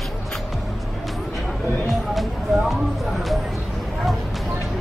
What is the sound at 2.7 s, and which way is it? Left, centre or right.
Music, centre.